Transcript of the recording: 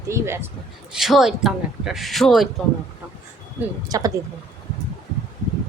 ব্যস্ত। শয়তান একটা, শয়তান একটা। চাপা দিয়ে দেবো।